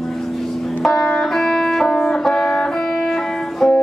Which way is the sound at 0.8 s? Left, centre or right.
Centre.